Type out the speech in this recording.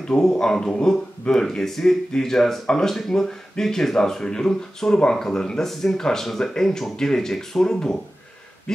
Doğu Anadolu bölgesi diyeceğiz. Anlaştık mı? Bir kez daha söylüyorum. Soru bankalarında sizin karşınıza en çok gelecek soru bu.